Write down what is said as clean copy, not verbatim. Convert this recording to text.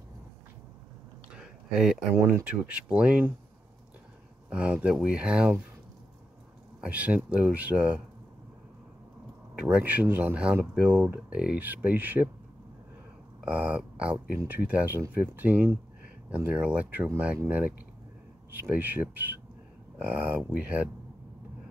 Hey, I wanted to explain that I sent those directions on how to build a spaceship out in 2015, and their electromagnetic spaceships. We had